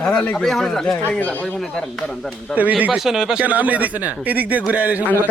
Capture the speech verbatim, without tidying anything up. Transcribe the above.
আপনি এখানে যান, স্টার্টিং এ যান, ওইখানে দাঁড়ান দাঁড়ান দাঁড়ান দাঁড়ান। এই পাশে না, ওই পাশে কেন আপনি এদিক- এদিক দিয়ে ঘুরে আইলে?